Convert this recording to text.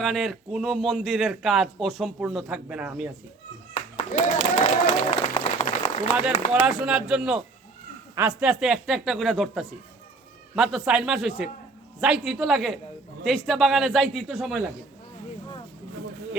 বাগানের কোনো মন্দিরের কাজ অসম্পূর্ণ থাকবে না, আমি আছি। তোমাদের পড়াশোনার জন্য আস্তে আস্তে একটা একটা করে ধরতাছি। মাত্র 4 মাস হয়েছে, যাইতেই তো লাগে, 23টা বাগানে যাইতেই তো সময় লাগে।